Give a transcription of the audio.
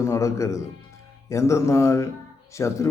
നടക്കരുത്. എന്തെന്നാൽ ശത്രു.